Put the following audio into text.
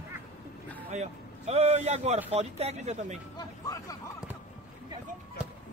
Aí, ó. E agora? Falta de técnica também.